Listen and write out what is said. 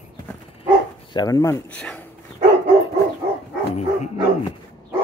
7 months.